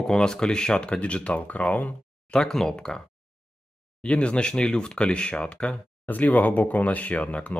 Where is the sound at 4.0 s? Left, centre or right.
Left.